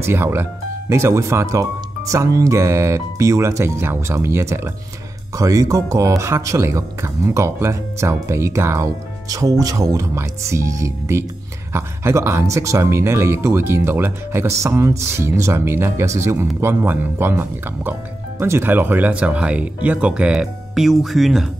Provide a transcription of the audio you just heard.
之後呢，你就會發覺真嘅錶咧，即係右手面呢一隻咧，佢嗰個刻出嚟個感覺咧就比較粗糙同埋自然啲嚇。喺個顏色上面咧，你亦都會見到咧喺個深淺上面咧有少少唔均勻、唔均勻嘅感覺嘅。跟住睇落去咧，就係呢一個嘅錶圈啊。